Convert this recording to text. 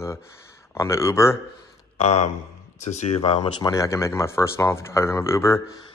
On the Uber to see how much money I can make in my first month driving with Uber.